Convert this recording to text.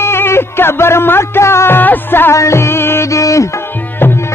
قبر مکه ساړي دي.